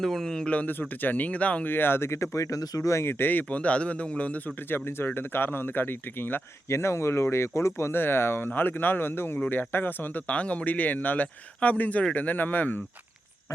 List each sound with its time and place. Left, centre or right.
0.0 s speech: centre
0.7 s speech: left
1.6 s speech: left
3.1 s speech: left
4.7 s speech: left
6.7 s speech: left
7.9 s speech: left
8.4 s speech: left